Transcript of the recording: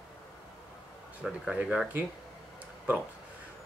Deixa eu carregar aqui. Pronto.